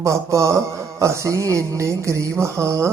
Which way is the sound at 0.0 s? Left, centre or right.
Right.